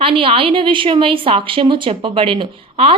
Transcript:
అని ఆయన విషయమై సాక్ష్యము చెప్పబడెను. ఆ.